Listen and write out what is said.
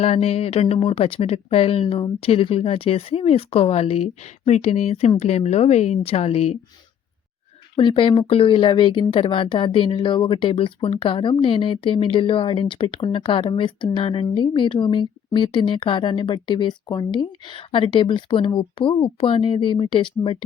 అలానే 2-3 పచ్చిమిరపకాయలను చీలికలుగా చేసి వేసుకోవాలి. వీటిని సిమ్ ఫ్లేమ్లో వేయించాలి. ఉల్లిపాయ ముక్కలు ఇలా వేగిన తర్వాత దీనిలో 1 టేబుల్ స్పూన్ కారం, నేనైతే మిల్లులో ఆడించి పెట్టుకున్న కారం వేస్తున్నానండి. మీరు తినే కారాన్ని బట్టి వేసుకోండి. అర టేబుల్ స్పూన్ ఉప్పు. ఉప్పు అనేది మీ టేస్ట్ని బట్టి.